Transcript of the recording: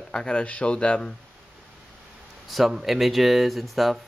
I kind of showed them some images and stuff.